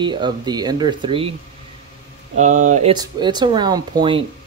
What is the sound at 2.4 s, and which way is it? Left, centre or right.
Speech, right.